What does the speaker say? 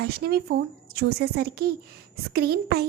Vaishnavi phone చూసేసరికి స్క్రీన్పై.